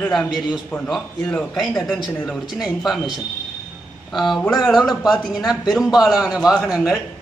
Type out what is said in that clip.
Ampere use பண்ணுறோம். இதில் ஒரு கைண்ட் அட்டென்ஷன், இதில் ஒரு சின்ன இன்ஃபர்மேஷன். உலக அளவில் பார்த்தீங்கன்னா பெரும்பாலான வாகனங்கள்